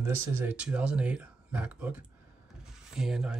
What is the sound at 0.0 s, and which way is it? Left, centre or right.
Speech, centre.